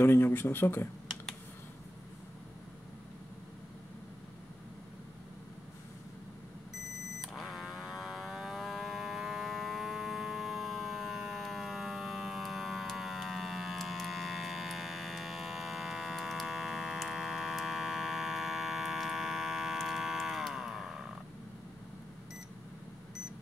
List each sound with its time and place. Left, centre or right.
0.0 s speech: left
7.2 s livestock: centre